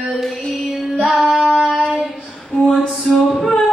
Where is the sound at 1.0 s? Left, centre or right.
Centre.